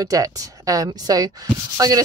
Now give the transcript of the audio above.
Debt. So I'm going to